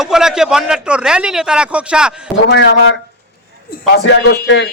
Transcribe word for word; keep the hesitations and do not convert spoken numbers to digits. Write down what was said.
উপলক্ষে বর্ণাঢ্য র্যালি নিয়ে তারা খোকসা। প্রথমে আমার পাঁচই আগস্টের।